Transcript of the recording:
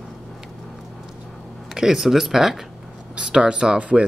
Okay, so this pack starts off with